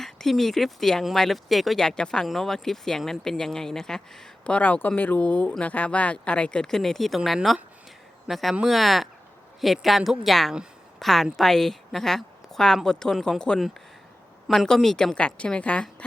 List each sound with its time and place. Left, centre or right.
0.0 s speech: centre
14.4 s speech: centre
14.7 s speech: centre
15.1 s speech: centre